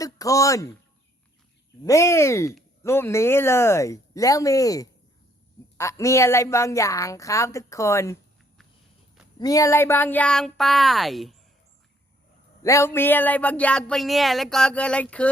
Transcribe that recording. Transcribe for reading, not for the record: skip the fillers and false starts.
ทุกคน นี่ รูปนี้เลย แล้วมีอะไรบางอย่างครับทุกคน มีอะไรบางอย่างไป แล้วมีอะไรบางอย่างไปเนี่ย แล้วก็เกิดอะไรขึ้น